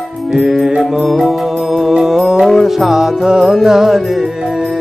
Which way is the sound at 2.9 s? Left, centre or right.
Centre.